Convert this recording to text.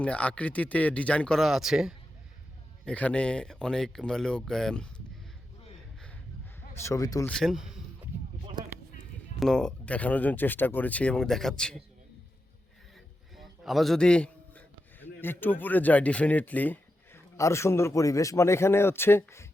আকৃতিতে ডিজাইন করা আছে। এখানে অনেক লোক ছবি তুলছেন। দেখানোর জন্য চেষ্টা করেছি এবং দেখাচ্ছি। আবার যদি একটু উপরে যাই, ডেফিনেটলি আরও সুন্দর পরিবেশ। মানে এখানে হচ্ছে।